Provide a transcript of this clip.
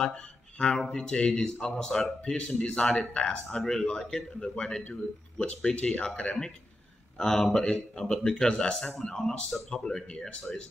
How PTE is almost like Pearson designed test. I really like it, and the way they do it was pretty academic. But because the assessment are not so popular here, so it's